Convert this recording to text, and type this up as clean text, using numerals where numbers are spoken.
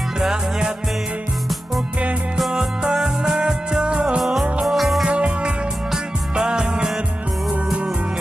Rakyate akeh kota Jawa banget.